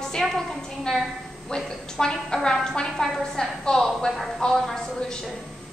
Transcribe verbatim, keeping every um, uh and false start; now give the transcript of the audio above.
Sample container with twenty, around twenty-five percent full with our polymer solution.